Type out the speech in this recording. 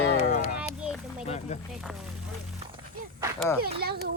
ആ.